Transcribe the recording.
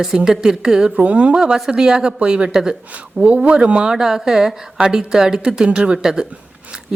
சிங்கத்திற்கு ரொம்ப வசதியாக போய்விட்டது. ஒவ்வொரு மாடாக அடித்து அடித்து தின்றுவிட்டது.